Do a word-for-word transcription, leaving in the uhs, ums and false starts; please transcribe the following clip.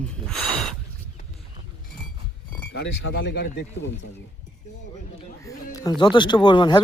গাড়ি সাদালে গাড়ি দেখতে মন চাবে। যথেষ্ট পরিমাণ।